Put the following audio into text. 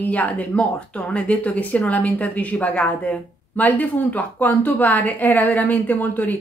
Del morto, non è detto che siano lamentatrici pagate. Ma il defunto a quanto pare era veramente molto ricco.